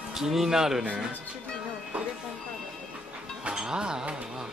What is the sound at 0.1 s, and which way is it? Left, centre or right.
Speech, centre.